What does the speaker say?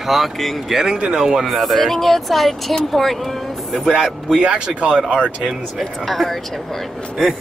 Talking, getting to know one another. Sitting outside Tim Hortons. We actually call it our Tim's now. It's our Tim Hortons.